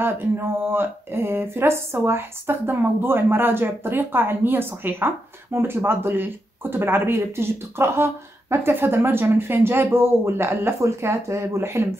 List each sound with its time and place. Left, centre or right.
0.7 s speech: right
10.8 s speech: right